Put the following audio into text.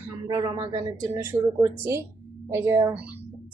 আমরা রমাদানের জন্য শুরু করছি। এই যে।